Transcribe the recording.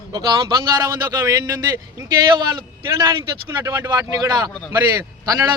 ఒక బంగారం ఉంది, ఒక ఎండు ఉంది, ఇంకేయో వాళ్ళు తినడానికి తెచ్చుకున్నటువంటి వాటిని కూడా మరి తన్నడం.